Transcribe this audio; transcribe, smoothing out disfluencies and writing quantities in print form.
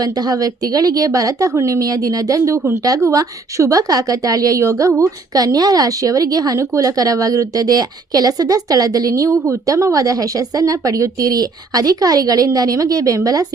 ಅಂತಹ ವ್ಯಕ್ತಿಗಳಿಗೆ ಭರತ ಹುಣ್ಣಿಮೆಯ ದಿನದಂದು ಉಂಟಾಗುವ ಶುಭ ಕಾಕತಾಳೀಯ ಯೋಗವು ಕನ್ಯಾ ರಾಶಿಯವರಿಗೆ ಅನುಕೂಲಕರವಾಗಿರುತ್ತದೆ. ಕೆಲಸದ ಸ್ಥಳದಲ್ಲಿ ನೀವು ಉತ್ತಮವಾದ ಯಶಸ್ಸನ್ನು ಪಡೆಯುತ್ತೀರಿ. ಅಧಿಕಾರಿಗಳಿಂದ ನಿಮಗೆ ಬೆಂಬಲ.